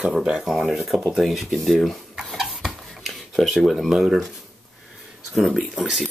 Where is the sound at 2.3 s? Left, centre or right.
Centre.